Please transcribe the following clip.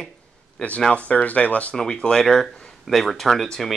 It's now Thursday, less than a week later. They've returned it to me.